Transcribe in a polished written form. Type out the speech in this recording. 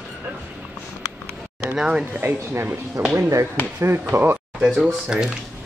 And now into H&M, which is a window from the food court. There's also